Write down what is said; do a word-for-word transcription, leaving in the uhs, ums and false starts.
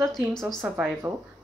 The themes of survival,